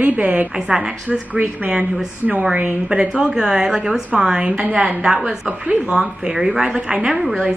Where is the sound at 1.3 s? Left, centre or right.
Right.